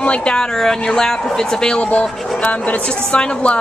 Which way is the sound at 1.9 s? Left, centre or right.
Left.